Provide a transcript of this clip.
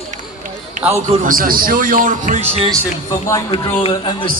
How good was that? Show your appreciation for Mike McGrother and the